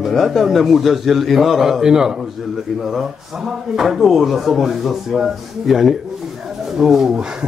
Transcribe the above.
هذا النموذج ديال الاناره. الإنارة. نموذج ديال الاناره، هادو la sonorisation. يعني. هادو.